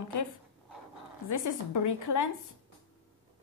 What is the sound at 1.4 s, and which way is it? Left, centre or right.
Speech, left.